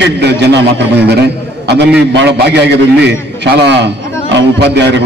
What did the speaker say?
ಜನ ಮಾತ್ರ ಬಂದಿದ್ದಾರೆ. ಅದರಲ್ಲಿ ಬಹಳ ಭಾಗಿಯಾಗಿರೋದ್ರಲ್ಲಿ ಶಾಲಾ ಉಪಾಧ್ಯಾಯರು.